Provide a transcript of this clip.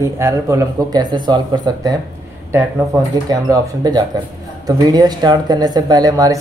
Error problem को कैसे solve कर सकते हैं टेक्नो फ़ोन के कैमरा ऑप्शन पे जाकर। तो वीडियो स्टार्ट करने से पहले हमारे